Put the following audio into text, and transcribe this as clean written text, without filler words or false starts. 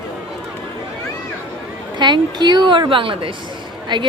Thank you or Bangladesh. I.